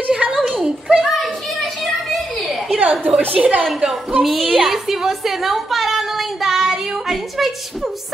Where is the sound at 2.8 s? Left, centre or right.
Right.